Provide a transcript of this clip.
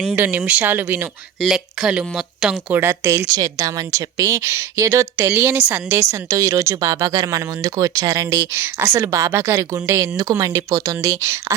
2 నిమిషాలు విను, లెక్కలు మొత్తం కూడా తేల్చేద్దామని చెప్పి ఏదో తెలియని సందేశంతో ఈరోజు బాబాగారు మన ముందుకు వచ్చారండి. అసలు బాబాగారి గుండె ఎందుకు మండిపోతుంది?